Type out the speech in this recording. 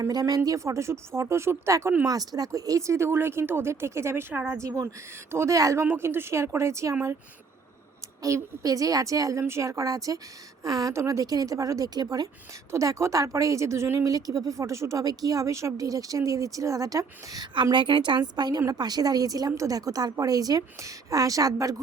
Cameraman দিয়ে photoshoot তো এখন মাস্ট। দেখো এই স্মৃতিগুলোই কিন্তু ওদের থেকে যাবে সারা জীবন। তো ওদের অ্যালবামও কিন্তু শেয়ার করেছি, আমার এই পেজেই আছে, অ্যালবাম শেয়ার করা আছে, তোমরা দেখে নিতে পারো দেখলে পরে। তো দেখো তারপরে এই যে দুজনে মিলে কীভাবে ফটোশ্যুট হবে কী হবে সব ডিরেকশন দিয়ে দিচ্ছিলো দাদাটা। আমরা এখানে চান্স পাইনি, আমরা পাশে দাঁড়িয়েছিলাম। তো দেখো তারপরে এই যে সাতবার।